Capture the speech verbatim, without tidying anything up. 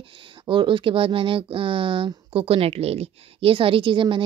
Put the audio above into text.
और उसके बाद मैंने कोकोनट ले ली। ये सारी चीज़ें मैंने।